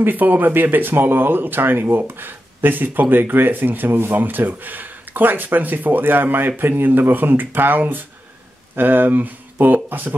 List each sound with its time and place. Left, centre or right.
0.0 s speech: right